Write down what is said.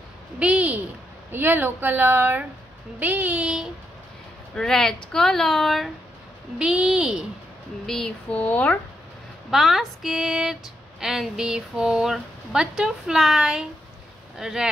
B. Yellow color, B. Red color, B. B for basket and B for butterfly. Red.